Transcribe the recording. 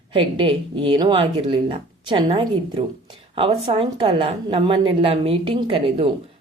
ಹೆಗ್ಡೆ ಏನೂ ಆಗಿರಲಿಲ್ಲ, ಚೆನ್ನಾಗಿದ್ದರು. ಅವತ್ತು ಸಾಯಂಕಾಲ ನಮ್ಮನ್ನೆಲ್ಲ ಮೀಟಿಂಗ್ ಕರೆದು.